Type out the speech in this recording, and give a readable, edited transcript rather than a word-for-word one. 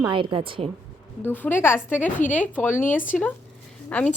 মায়ের কাছে। দুপুরে কাছ থেকে ফিরে ফল নিয়ে এসেছিলো। আমি।